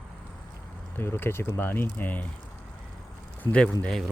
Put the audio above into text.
또 이렇게 지금 많이 군데군데.